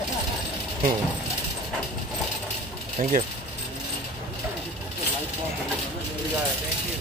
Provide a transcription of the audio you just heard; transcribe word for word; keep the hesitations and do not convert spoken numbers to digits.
Hmm. Thank you.